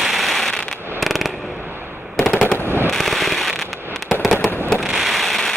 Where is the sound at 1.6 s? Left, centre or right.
Right.